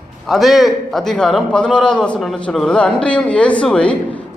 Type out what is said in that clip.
அதே அதிகாரம் 11வது வசனம் என்ன சொல்கிறது? அன்றியும் இயேசுவை